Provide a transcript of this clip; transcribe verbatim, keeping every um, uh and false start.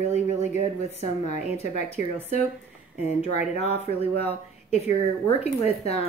Really, really good with some uh, antibacterial soap and dried it off really well. If you're working with um,